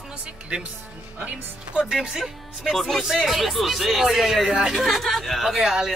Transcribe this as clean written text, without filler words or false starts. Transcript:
Musik. Dims. Hah? Dims. Kok Dims sih? Smith Kok Music. Smith Music. Oh iya. Ya. Oke, alias.